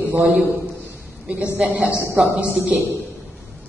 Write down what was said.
Volume, because that helps to prognosticate.